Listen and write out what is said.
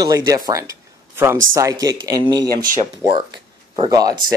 Different from psychic and mediumship work, for God's sake.